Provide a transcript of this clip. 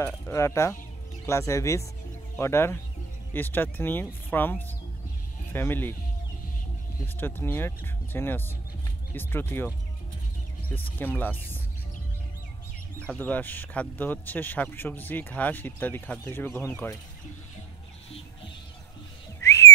Rata, class Aves, order Struthioniformes, family Struthionidae, genus Struthio camelus. খাদ্য হচ্ছে শাকসবজি, ঘাস ইত্যাদি খাদ্য হিসেবে গ্রহণ করে।